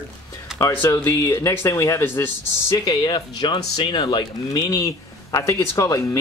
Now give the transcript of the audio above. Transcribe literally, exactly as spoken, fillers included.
Alright, so the next thing we have is this sick A F John Cena, like, mini, I think it's called like